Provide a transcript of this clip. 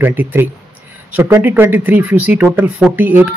23. So 2023, if you see, total 48